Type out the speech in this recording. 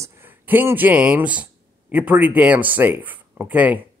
King James, you're pretty damn safe, okay?